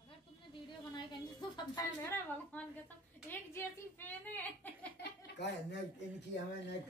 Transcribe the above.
अगर तुमने वीडियो बनाई कहीं तो पता है मेरा भगवान कसम एक जैसी फैन है। का नहीं इनकी हमें नहीं।